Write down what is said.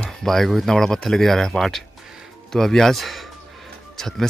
भाई को इतना बड़ा पत्थर लेके जा रहा है पाट। तो अभी आज छत में।